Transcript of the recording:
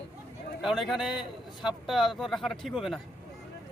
কারণ এখানে সাপটা তো রাখাটা ঠিক হবে না।